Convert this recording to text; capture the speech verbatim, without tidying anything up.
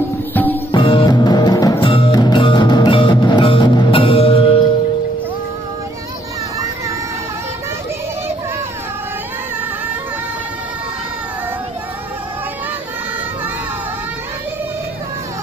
(no speech)